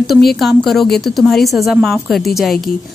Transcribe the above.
तुम ये काम करोगे तो तुम्हारी सज़ा माफ़ कर दी जाएगी।